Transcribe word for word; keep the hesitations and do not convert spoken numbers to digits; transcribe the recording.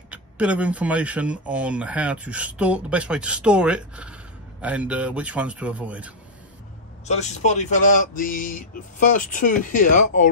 Bit of information on how to store, the best way to store it, and uh, which ones to avoid. So this is Podophylla. The first two here are